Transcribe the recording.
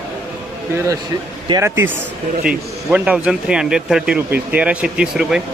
1300. 1330. ठीक, ₹1330, 1330 रुपये.